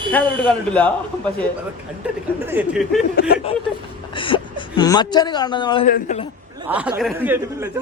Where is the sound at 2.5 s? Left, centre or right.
Centre.